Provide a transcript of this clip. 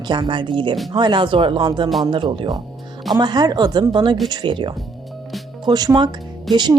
Mükemmel değilim. Hala zorlandığım anlar oluyor. Ama her adım bana güç veriyor. Koşmak, yaşın